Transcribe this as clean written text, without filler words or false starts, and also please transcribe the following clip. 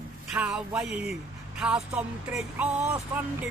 ថាវ័យថាសុំត្រេកអរសន្តិ។